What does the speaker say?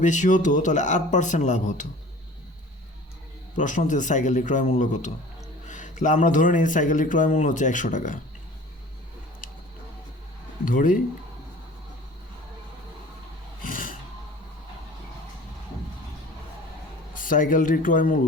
বেশি হতো তাহলে 8% লাভ হতো। প্রশ্ন হচ্ছে সাইকেলটির ক্রয় মূল্য কত? তাহলে আমরা ধরে নিই সাইকেলটির ক্রয় মূল্য হচ্ছে 100 টাকা। ধরি সাইকেলটির ক্রয় মূল্য।